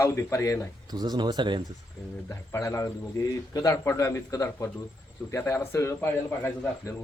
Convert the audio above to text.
जाऊ दे, पर्याय नाही. तुझंच नव्ह, सगळ्यांचंच. धडपडायला लागलो, म्हणजे इतकं धडपडलो आम्ही, इतकं धडपडलो, शेवटी आता याला सगळं पाळायला बघायचं आपल्याला.